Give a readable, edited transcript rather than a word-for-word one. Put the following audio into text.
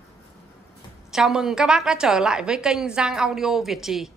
Chào mừng các bác đã trở lại với kênh Giang Audio Việt Trì.